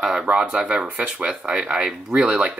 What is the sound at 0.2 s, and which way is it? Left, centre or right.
Speech, centre.